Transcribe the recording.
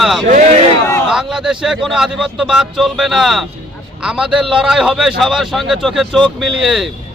বাংলাদেশে কোনো আধিপত্যবাদ চলবে না। আমাদের লড়াই হবে সবার সঙ্গে চোখে চোখ মিলিয়ে।